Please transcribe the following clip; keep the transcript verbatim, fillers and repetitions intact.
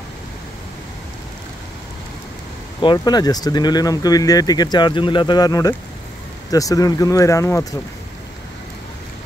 കുഴപ്പമില്ല, ജസ്റ്റ് ഇതിന്റെ ഉള്ളിൽ നമുക്ക് വലിയ ടിക്കറ്റ് ചാർജ് ഒന്നും ഇല്ലാത്ത കാരണം കൊണ്ട് ജസ്റ്റ് ഇതിനുള്ളിലേക്കൊന്ന് വരാമെന്ന് മാത്രം.